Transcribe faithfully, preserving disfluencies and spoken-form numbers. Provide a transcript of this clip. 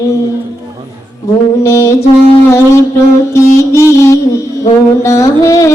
বুনে যাই প্রতিদিন গুনাহে।